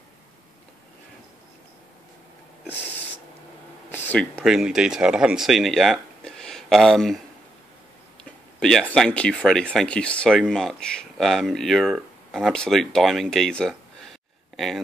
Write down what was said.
It's supremely detailed. I haven't seen it yet. But yeah, thank you, Freddie. Thank you so much. You're an absolute diamond geezer. And